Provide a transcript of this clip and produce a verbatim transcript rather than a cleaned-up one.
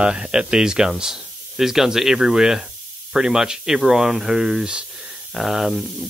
At these guns. These guns are everywhere. Pretty much everyone who's um,